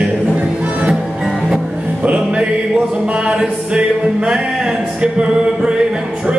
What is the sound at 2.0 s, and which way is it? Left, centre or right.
Music, right.